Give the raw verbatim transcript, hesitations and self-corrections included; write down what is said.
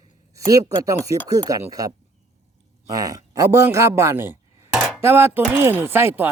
สิบก็ต้องสิบคือกันครับ อ่าเอาเบิ้งครับบานนี่ แต่ว่าตัวนี้นี่ใส่ตอน